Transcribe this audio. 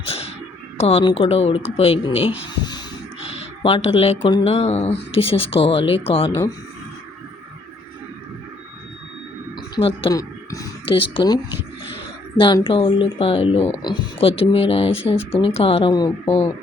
Corn కూడా ఉడికిపోయింది. Water లేకుండా తీసేసుకోవాలి కార్న్ మొత్తం తీసుకుని దాంట్లో ఉల్లిపాయలు, కొత్తిమీర వేసేసుకుని కారం, ఉప్పు.